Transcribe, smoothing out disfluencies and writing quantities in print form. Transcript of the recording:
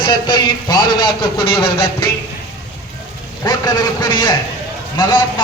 தேசத்தை பாதுகாக்கக்கூடிய விதத்தில் போற்றுதலுக்குரிய மகாத்மா.